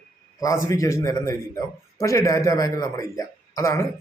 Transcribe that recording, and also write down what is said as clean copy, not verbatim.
Classification നിലനിന്ന് എഴുതിയിട്ടുണ്ടാവും. പക്ഷേ data ബാങ്കിൽ നമ്മളില്ല. അതാണ്.